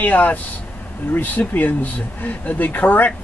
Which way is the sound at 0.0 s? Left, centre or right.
Left.